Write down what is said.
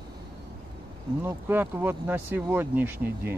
Ну как вот на сегодняшний день?